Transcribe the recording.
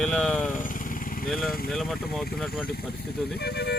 నేలమట్టం అవుతున్నటువంటి పరిస్థితి ఉంది.